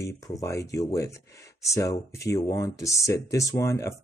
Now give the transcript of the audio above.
Provide you with. So if you want to set this one, of